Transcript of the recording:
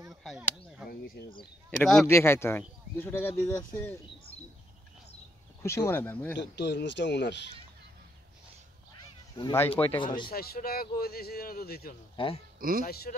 খাই না। এটা গুড় দিয়ে খাইতে হয়। 200 টাকা দিয়ে যাচ্ছে, খুশি মনে দেন, বুঝেছেন? তরমুজটা ওনার। ভাই কয় টাকা? 400 টাকা করে দিয়েছি তো দিত না। হ্যাঁ। 400।